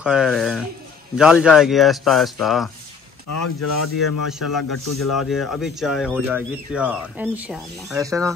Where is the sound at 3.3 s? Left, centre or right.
Left.